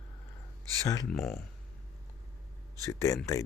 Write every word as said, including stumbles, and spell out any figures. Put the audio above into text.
Salmo setenta.